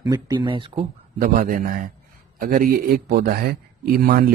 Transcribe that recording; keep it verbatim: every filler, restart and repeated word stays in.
मिट्टी में इसको दबा देना है। अगर ये एक पौधा है, ये मान।